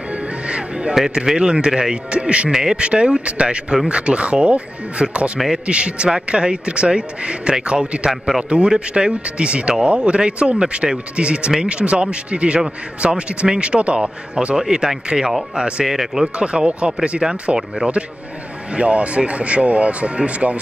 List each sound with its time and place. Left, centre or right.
0.1 s music: right
1.1 s speech: centre
2.5 s speech: centre
2.8 s speech: right
8.1 s speech: centre
8.5 s speech: right; by 16.3 s centre
16.3 s speech: right
18.7 s speech: right